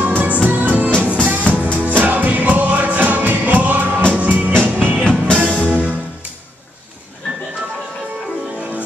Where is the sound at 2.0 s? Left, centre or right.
Right.